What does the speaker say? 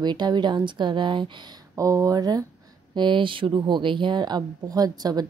बेटा भी डांस कर रहा है और ये शुरू हो गई है। अब बहुत ज़बरदस्त।